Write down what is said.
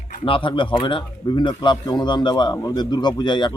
না থাকলে হবে না। বিভিন্ন ক্লাবকে অনুদান দেওয়া, আমাদের দুর্গাপূজায় 1